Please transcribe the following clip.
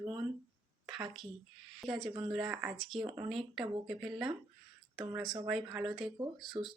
জীবন থাকি। ঠিক আছে বন্ধুরা, আজকে অনেকটা বকে ফেললাম। তোমরা সবাই ভালো থেকো, সুস্থ।